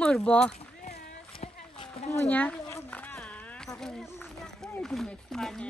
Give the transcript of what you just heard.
မုၢ်တဘီ မုၢ်ညါ.